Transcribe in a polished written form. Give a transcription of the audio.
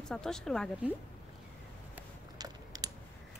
2019 وعجبني.